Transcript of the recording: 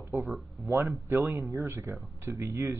over 1 billion years ago to be used.